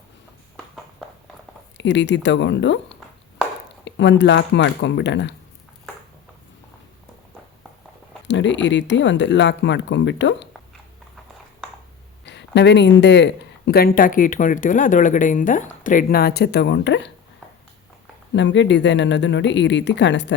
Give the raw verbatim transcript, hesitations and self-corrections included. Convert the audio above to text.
ಈ ರೀತಿ ತಗೊಂಡು ಒಂದು ಲಾಕ್ ಮಾಡ್ಕೊಂಬಿಡೋಣ. ನೋಡಿ, ಈ ರೀತಿ ಒಂದು ಲಾಕ್ ಮಾಡ್ಕೊಂಬಿಟ್ಟು ನಾವೇನು ಹಿಂದೆ ಗಂಟಾಕಿ ಇಟ್ಕೊಂಡಿರ್ತೀವಲ್ಲ, ಅದರೊಳಗಡೆಯಿಂದ ಥ್ರೆಡ್ನ ಆಚೆ ತಗೊಂಡ್ರೆ ನಮಗೆ ಡಿಸೈನ್ ಅನ್ನೋದು ನೋಡಿ ಈ ರೀತಿ ಕಾಣಿಸ್ತಾ.